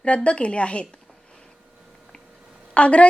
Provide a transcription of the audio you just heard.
रद्द केले आहेत. आग्रा.